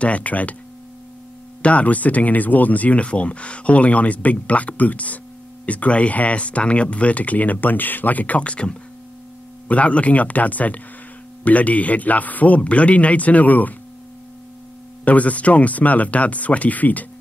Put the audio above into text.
Stair tread. Dad was sitting in his warden's uniform, hauling on his big black boots, his grey hair standing up vertically in a bunch like a coxcomb. Without looking up, Dad said, "Bloody Hitler, 4 bloody nights in a row." There was a strong smell of Dad's sweaty feet.